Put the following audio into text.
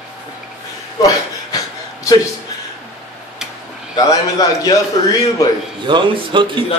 Jeez. That lime is a girl for real, boy. Young Sucky.